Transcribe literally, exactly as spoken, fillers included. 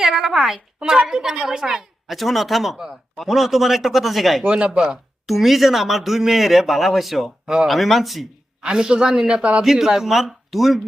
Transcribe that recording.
ভালো ভাই, তোমার আগে থেকে আমি ভালো ভাই। আচ্ছা শোনো, থামো, শোনো, তোমার একটা কথা জিগাই। কই না আব্বা? তুমি যেন আমার দুই মেয়েরে বালা পাইছো, হ্যাঁ। আমি মানছি। আমি তো জানি না তারা দুই ভাই। কিন্তু তোমার দুই।